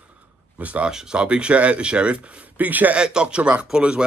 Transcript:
Moustache. So big shout out to Sheriff. Big shout out Dr. Rackpull as well.